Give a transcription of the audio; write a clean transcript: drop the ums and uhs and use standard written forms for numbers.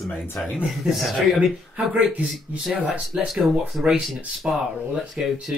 To maintain. This is true. I mean, how great, because you say, oh, let's go and watch the racing at Spa, or let's go to